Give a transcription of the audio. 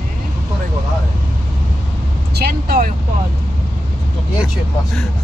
Tutto regolare. 100 yung Paul. Tutto 10 è il massimo.